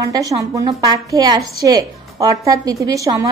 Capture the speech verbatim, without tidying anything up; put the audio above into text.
ঘন্টা সম্পূর্ণ পাক খেয়ে আসছে, অর্থাৎ পৃথিবীর সময়।